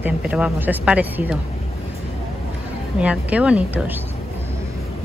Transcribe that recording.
Pero vamos, es parecido. Mirad qué bonitos.